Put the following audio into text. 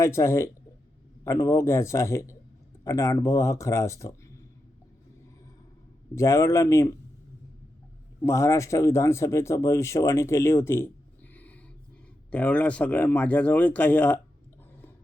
आहे, अनुभव घ्यायचा आहे आणि अनुभव हा खरा असतो. ज्यावेळेला मी महाराष्ट्र विधानसभेचं भविष्यवाणी केली होती, त्यावेळेला सगळ्या माझ्याजवळही काही.